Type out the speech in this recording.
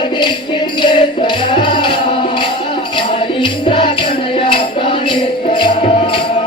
కిష్కింధేశ్వర, ఇంద్ర తనయ ప్రాణేశ్వర.